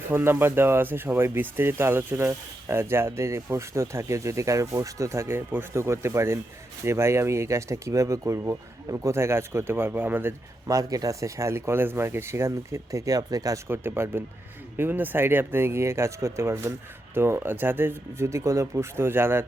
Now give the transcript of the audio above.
Phone number দেওয়া আছে, সবাই বিস্তারিত আলোচনা, যাদের প্রশ্ন থাকে, যদি কারো প্রশ্ন থাকে প্রশ্ন করতে পারেন যে ভাই আমি এই কাজটা কিভাবে করব, আমি কোথায় কাজ করতে পারবো। আমাদের মার্কেট আছে শাহআলী কলেজ মার্কেট, সেখান থেকে আপনি কাজ করতে পারবেন। বিভিন্ন সাইডে আপনি গিয়ে কাজ করতে পারবেন। তো যাদের যদি কোনো প্রশ্ন জানার।